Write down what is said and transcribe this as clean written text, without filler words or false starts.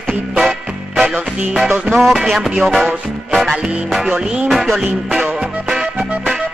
Peloncitos no crían piojos, está limpio, limpio, limpio.